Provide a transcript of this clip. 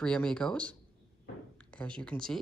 Three Amigos, as you can see.